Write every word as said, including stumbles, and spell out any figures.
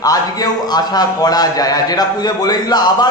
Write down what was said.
আজকেও আশা করা যায়। আর যেটা পুজো বলে দিল আবার।